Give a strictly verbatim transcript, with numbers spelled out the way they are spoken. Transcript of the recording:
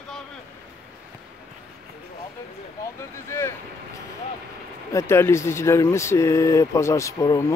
Evet değerli izleyicilerimiz, e, Pazar Sporu'mu.